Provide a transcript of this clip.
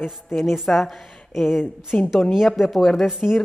En esa sintonía de poder decir.